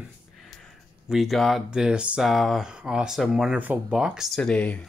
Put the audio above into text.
We got this awesome, wonderful box today.